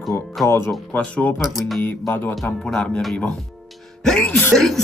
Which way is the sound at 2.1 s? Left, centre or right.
Left.